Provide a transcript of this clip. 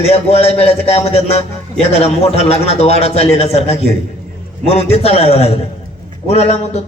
या गोळ्या मेळ्याचं काय म्हणतात ना, एखादा मोठा लग्नात वाडा चाललेला सारखा खेळ आहे. म्हणून ते चालायला लागलं. कोणाला म्हणतो?